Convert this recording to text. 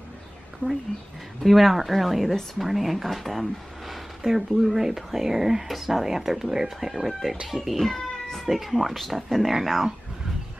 Good morning. We went out early this morning and got them their Blu-ray player. So now they have their Blu-ray player with their TV, so they can watch stuff in there now.